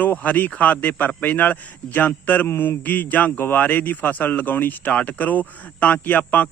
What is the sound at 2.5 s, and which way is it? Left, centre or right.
Mantra, left.